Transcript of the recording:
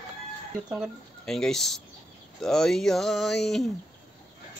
Ayun guys. Ay ay.